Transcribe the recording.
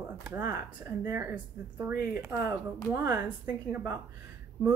Of that. And there is the Three of Wands, thinking about